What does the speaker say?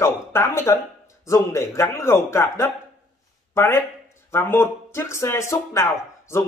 Cẩu 80 tấn dùng để gắn gầu cạp đất palet và một chiếc xe xúc đào dùng.